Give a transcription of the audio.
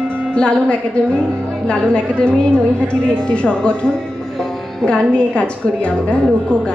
লালন academy, লালন academy নৈহাটির একটি সংগঠন। গান নিয়ে কাজ করি আমরা, লোকগান।